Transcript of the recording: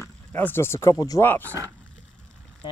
That's just a couple drops.